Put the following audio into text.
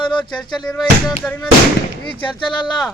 చర్చలు నిర్వహించడం జరిగినది. ఈ చర్చలల్లా.